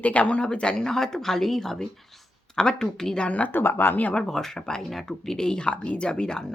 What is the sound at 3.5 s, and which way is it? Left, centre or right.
Speech, left.